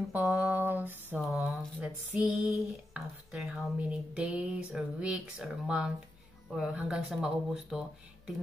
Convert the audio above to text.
So, let's see after how many days or weeks or month or hanggang sa maubos to.